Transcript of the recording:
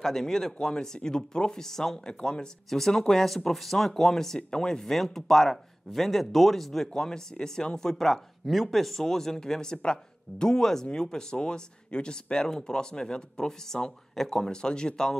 Academia do E-Commerce e do Profissão E-Commerce. Se você não conhece o Profissão E-Commerce, é um evento para vendedores do e-commerce. Esse ano foi para 1.000 pessoas e ano que vem vai ser para 2.000 pessoas. E eu te espero no próximo evento Profissão E-Commerce. Só digitar no